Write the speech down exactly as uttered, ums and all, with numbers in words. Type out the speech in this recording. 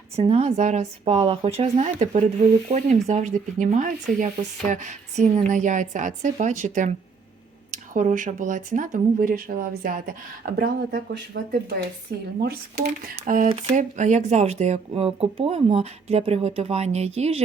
Ціна зараз впала. Хоча, знаєте, перед Великоднем завжди піднімаються якось ціни на яйця, а це, бачите, хороша була ціна, тому вирішила взяти. Брала також в А Т Б сіль морську. Це, як завжди, купуємо для приготування їжі.